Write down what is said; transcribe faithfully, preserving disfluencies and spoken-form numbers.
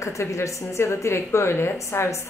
Katabilirsiniz ya da direkt böyle servis.